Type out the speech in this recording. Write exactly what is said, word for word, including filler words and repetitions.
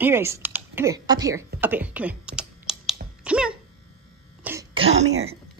Here, Ace. Come here. Up here. Up here. Come here. Come here. Come here.